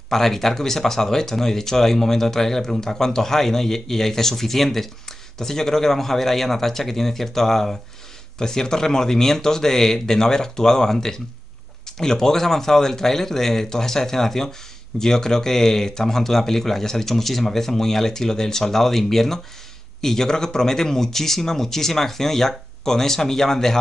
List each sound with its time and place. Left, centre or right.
0.1 s speech: centre
8.4 s speech: left